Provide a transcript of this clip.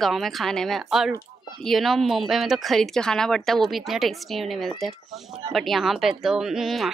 गांव में खाने में। और मुंबई में तो ख़रीद के खाना पड़ता है, वो भी इतने टेस्टी नहीं मिलते, बट यहाँ पे तो।